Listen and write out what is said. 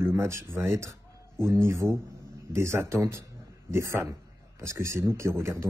Le match va être au niveau des attentes des fans. Parce que c'est nous qui regardons.